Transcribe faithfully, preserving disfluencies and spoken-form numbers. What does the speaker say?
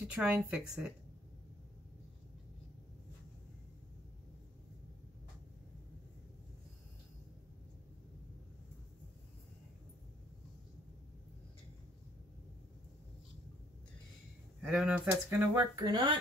To try and fix it. I don't know if that's gonna work or not.